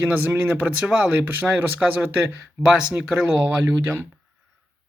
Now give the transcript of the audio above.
На землі не працювали, і починають розказувати басні Крилова людям.